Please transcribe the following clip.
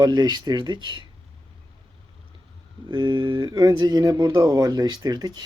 Ovalleştirdik. Önce yine burada ovalleştirdik.